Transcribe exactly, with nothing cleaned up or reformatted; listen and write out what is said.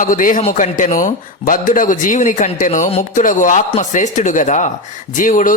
దేహము కంటెను, బద్ధుడగు జీవుని కంటెను ముక్తుడగు ఆత్మ శ్రేష్ఠుడు గదా. జీవుడు.